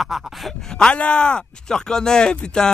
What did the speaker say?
Alain, je te reconnais, putain.